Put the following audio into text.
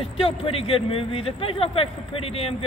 It's still a pretty good movie. The special effects were pretty damn good.